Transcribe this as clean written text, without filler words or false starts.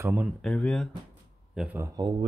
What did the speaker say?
Common area. You have a hallway.